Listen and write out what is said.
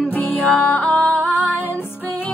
Beyond space.